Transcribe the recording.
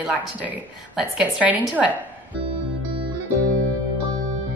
Like to do. Let's get straight into it.